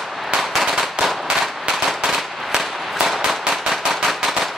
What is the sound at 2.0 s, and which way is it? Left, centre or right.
Gunshot, centre.